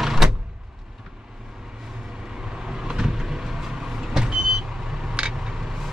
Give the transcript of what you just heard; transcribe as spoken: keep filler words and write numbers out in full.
(no speech)